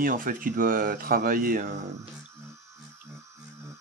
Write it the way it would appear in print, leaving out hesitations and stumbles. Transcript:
En fait qui doit travailler. Hein.